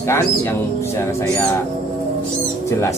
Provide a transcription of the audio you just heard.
Yang bisa saya jelaskan.